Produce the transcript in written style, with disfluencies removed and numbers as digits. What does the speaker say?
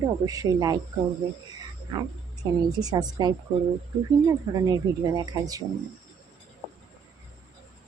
অবশ্যই লাইক করবে আর চ্যানেলটি সাবস্ক্রাইব করবে বিভিন্ন ধরনের ভিডিও দেখার জন্য।